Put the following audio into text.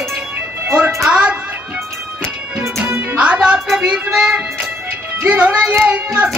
और आज आपके बीच में जिन्होंने ये इतना।